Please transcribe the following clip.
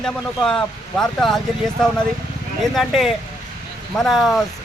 మొన్న ఒక వార్త హల్చల్ చేస్తూ ఉన్నది. ఏంటంటే మన